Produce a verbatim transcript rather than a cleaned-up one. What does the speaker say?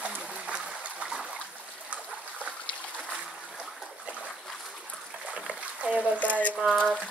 おはようございます。